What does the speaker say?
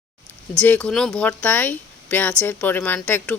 যে কোনো ভর্তায় পেঁয়াজের পরিমাণটা একটু।